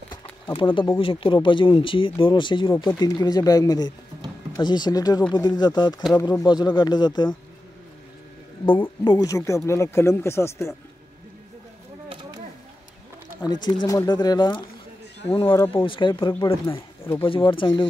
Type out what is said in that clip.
आपण आता बघू शकतो रोपाची उंची. 2 वर्षाची रोपं 3 किलोच्या बॅगमध्ये आहेत. अशी सिलेक्टेड रोपं दिली जातात. खराब रोप बाजूला काढलं जातं. बघू शकतो आपल्याला कलम कसं असतं. आणि चिंच म्हटलं तर याला ऊन, वारा, पाऊस काही फरक पडत नाही. रोपाची वाढ चांगली.